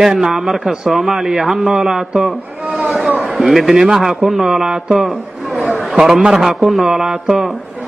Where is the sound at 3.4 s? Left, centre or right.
Centre.